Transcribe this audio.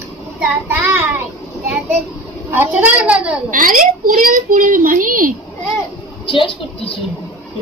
আচ্ছা, না না না, আরে পড়ে যাবে, পড়ে যাবে মাহি। শেষ করতেছি।